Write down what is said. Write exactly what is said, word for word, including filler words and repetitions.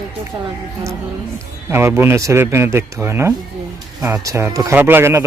পোষা লাগবে, ভাড়া খরচ। আমার বোনের ছেলে মেয়ে দেখতে হয় না? জি। আচ্ছা, তো খারাপ লাগে না?